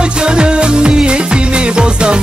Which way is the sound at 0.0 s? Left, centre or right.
Right.